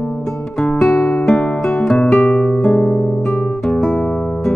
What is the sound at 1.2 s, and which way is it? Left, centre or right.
Music, left.